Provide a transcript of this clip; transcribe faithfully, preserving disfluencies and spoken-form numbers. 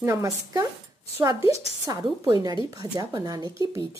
नमस्कार। स्वादिष्ट सारू पोइनाड़ी भजा बनाने की विधि।